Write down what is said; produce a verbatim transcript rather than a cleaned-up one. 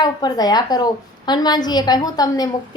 ઉપર દયા કરો. હનુમાનજીએ કહ્યું, તમને મુક્તિ.